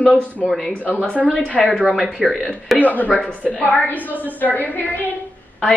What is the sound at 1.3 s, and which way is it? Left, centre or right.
Speech, left.